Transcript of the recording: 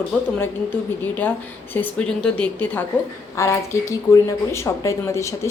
তোমরা কিন্তু ভিডিওটা শেষ পর্যন্ত দেখতে থাকো। আর আজকে কি করি না করি সবটাই তোমাদের সাথে।